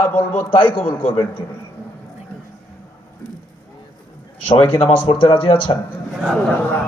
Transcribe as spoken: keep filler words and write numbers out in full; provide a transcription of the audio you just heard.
বলবো তাই কবুল করবেন তিনি। সবাই কি নামাজ পড়তে রাজি আছেন?